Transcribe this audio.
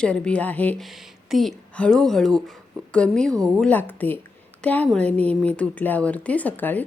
चरबी आहे ती हळूहळू कमी होऊ लागते. त्यामुळे नियमित उठल्यावरती सकाळी.